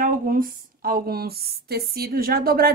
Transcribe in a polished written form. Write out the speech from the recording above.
Alguns tecidos já dobradinhos.